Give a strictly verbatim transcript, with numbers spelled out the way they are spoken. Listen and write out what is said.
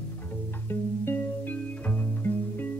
(no speech)